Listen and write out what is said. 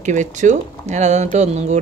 വെച്ചു. ഞാനത് എന്നിട്ട് ഒന്നും കൂടി.